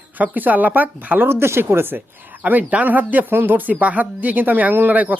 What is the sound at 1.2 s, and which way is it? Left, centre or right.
Speech, right.